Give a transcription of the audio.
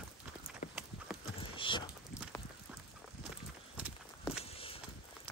いしょ。